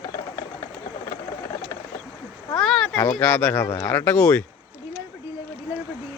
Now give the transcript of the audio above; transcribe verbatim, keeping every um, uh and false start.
হালকা দেখা যায়। আর একটা কই? ডিলের উপর ডিলের উপর ডিলের উপর।